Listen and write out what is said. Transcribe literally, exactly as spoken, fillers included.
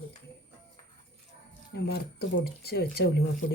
ഞാൻ വറുത്ത് പൊടിച്ച് വെച്ച ഉലുവപ്പൊടി.